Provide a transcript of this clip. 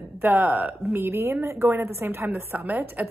The meeting going at the same time the summit at